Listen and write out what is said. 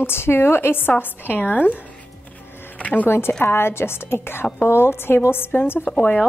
Into a saucepan, I'm going to add just a couple tablespoons of oil.